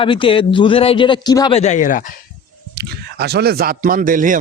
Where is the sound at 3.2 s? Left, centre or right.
Right.